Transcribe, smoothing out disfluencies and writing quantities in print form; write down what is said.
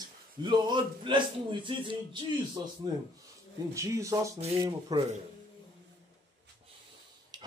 Lord, bless me with it in Jesus' name. In Jesus' name we pray.